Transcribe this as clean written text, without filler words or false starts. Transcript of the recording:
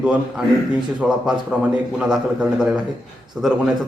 2 आणि 316(5) प्रमाणे गुन्हा दाखल करण्यात आलेला आहे. सदर गुन्ह्याचा.